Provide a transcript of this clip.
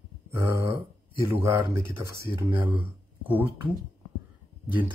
I lugar nde ki ta fasidu nel kultu, jintis.